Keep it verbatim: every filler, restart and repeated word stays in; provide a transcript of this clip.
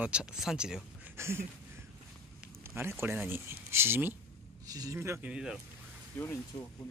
産地だよ。あれこれ何？しじみ？しじみなわけねえだろ。夜に蝶が来ね。